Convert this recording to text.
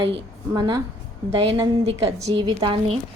మన దైనందిక జీవితాన్ని.